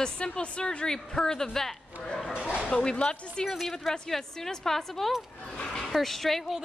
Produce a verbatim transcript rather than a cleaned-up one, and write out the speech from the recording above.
A simple surgery per the vet. But we'd love to see her leave with rescue as soon as possible. Her stray hold.